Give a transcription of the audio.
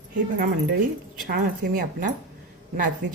हे बघा मंडळी, छान असे मी आपणास नाचणीचे.